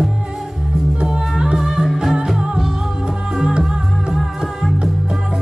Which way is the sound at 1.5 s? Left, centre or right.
Centre.